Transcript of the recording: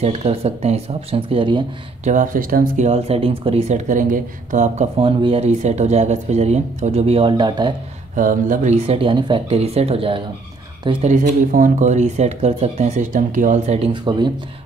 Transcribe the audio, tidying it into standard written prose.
कर सकते हैं इस ऑप्शन के ज़रिए। जब आप सिस्टम्स की ऑल सेटिंग्स को रीसेट करेंगे तो आपका फ़ोन भी रीसेट हो जाएगा इसके ज़रिए, और जो भी ऑल डाटा है मतलब रीसेट यानी फैक्ट्री रीसेट हो जाएगा। तो इस तरीके से भी फ़ोन को रीसेट कर सकते हैं, सिस्टम की ऑल सेटिंग्स को भी।